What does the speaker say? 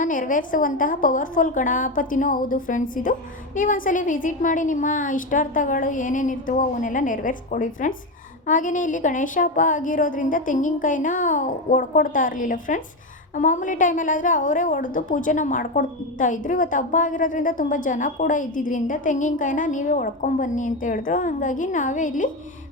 ನೆರವೇರಿಸುವಂತಹ powerful ಗಣಪತಿನೂ ಹೌದು friends ಇದು. ನೀವೊಂದ್ಸಲಿ visit ಮಾಡಿ ನಿಮ್ಮ ಇಷ್ಟಾರ್ಥಗಳು ಏನೇನಿರ್ತವೋ ಅವನ್ನೆಲ್ಲ ನೆರವೇರಿಸ್ಕೊಳ್ಳಿ ಫ್ರೆಂಡ್ಸ್. ಹಾಗೆಯೇ ಇಲ್ಲಿ ಗಣೇಶ ಹಬ್ಬ ಆಗಿರೋದ್ರಿಂದ ತೆಂಗಿನಕಾಯಿನ ಒಡ್ಕೊಡ್ತಾ ಇರಲಿಲ್ಲ ಫ್ರೆಂಡ್ಸ್. ಮಾಮೂಲಿ ಟೈಮಲ್ಲಾದರೆ ಅವರೇ ಒಡೆದು ಪೂಜೆನ ಮಾಡ್ಕೊಡ್ತಾ ಇದ್ರು. ಇವತ್ತು ಹಬ್ಬ ಆಗಿರೋದ್ರಿಂದ ತುಂಬ ಜನ ಕೂಡ ಇದ್ದಿದ್ದರಿಂದ ತೆಂಗಿನಕಾಯಿನ ನೀವೇ ಒಡ್ಕೊಂಬನ್ನಿ ಅಂತ ಹೇಳಿದ್ರು. ಹಾಗಾಗಿ ನಾವೇ ಇಲ್ಲಿ.